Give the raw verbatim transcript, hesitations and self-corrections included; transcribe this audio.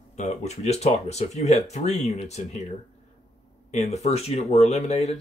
uh, which we just talked about. So if you had three units in here and the first unit were eliminated,